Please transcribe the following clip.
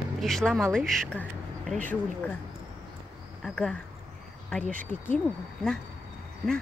Пришла малышка, рыжулька. Ага, орешки кинула. На, на.